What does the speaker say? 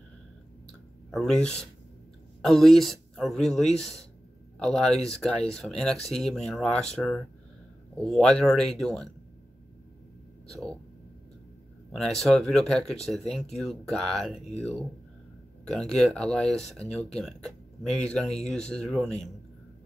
Release a lot of these guys from NXT main roster. What are they doing? So when I saw the video package, I said, thank you, God, you gonna get Elias a new gimmick. Maybe he's gonna use his real name.